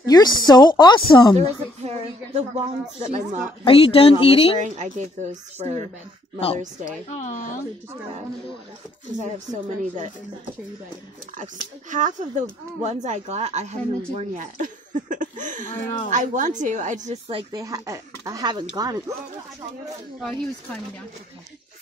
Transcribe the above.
You're so awesome. There is a pair, the ones that my mom. Are you done eating? Wearing, I gave those for Mother's Day. Aww. Because I have so many that half of the ones I got, I haven't worn yet. I know. I want to. I just like I haven't gone. Oh, he was climbing down.